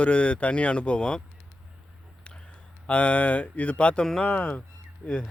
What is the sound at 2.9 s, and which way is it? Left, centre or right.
A man's voice, left.